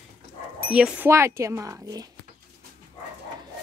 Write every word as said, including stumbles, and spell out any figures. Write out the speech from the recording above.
E foarte mare.